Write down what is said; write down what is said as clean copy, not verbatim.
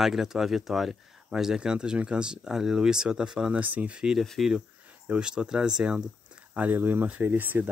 A tua vitória. Mas decantas me cantos, aleluia, o Senhor está falando assim: filha, filho, eu estou trazendo, aleluia, uma felicidade.